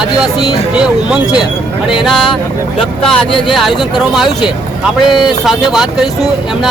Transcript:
આદિવાસી જે ઉમંગ છે અને એના લગતા આજે જે આયોજન કરવામાં આવ્યું છે, આપણે સાથે વાત કરીશું એમના.